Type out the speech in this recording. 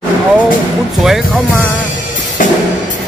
เอาคุณสวยเข้ามา